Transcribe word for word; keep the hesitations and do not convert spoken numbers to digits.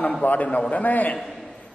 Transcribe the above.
பாடின உடனே.